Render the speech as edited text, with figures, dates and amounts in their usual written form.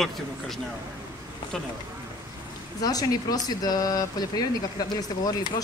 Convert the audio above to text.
Kolektivno kažnjavanje. To ne valja. Završen je prosvjed poljoprivrednika, bili ste govorili prošli.